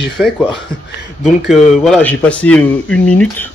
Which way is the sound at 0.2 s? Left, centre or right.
Centre.